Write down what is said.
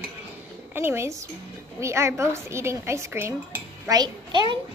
Anyways, we are both eating ice cream, right, Erin?